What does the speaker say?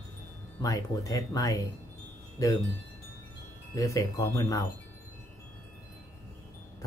ไม่พูดเท็จไม่ ดื่ม หรือเสพของมึนเมา